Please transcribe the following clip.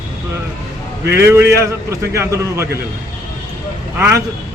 वेळोवेळी या प्रसंगी आंदोलन उभा केलेलं आहे. आज.